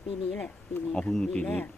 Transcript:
ปีนี้แหละ ปีนี้ อ๋อเพิ่งมีปีนี้ แรก